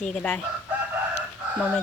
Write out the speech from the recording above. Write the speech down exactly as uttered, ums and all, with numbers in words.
ก็ได้ บ่แม่น